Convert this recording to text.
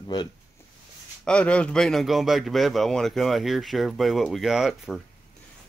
But I was debating on going back to bed, but I want to come out here, show everybody what we got for.